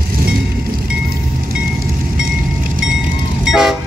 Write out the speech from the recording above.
(no speech)